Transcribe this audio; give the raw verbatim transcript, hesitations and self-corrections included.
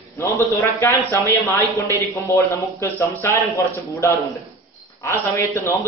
നോമ്പ് തുറക്കാൻ സമയമായിക്കൊണ്ടിരിക്കുമ്പോൾ നമുക്ക് സംസാരം കുറച്ച് കൂടാറുണ്ട്. ആ സമയത്ത് നോമ്പ്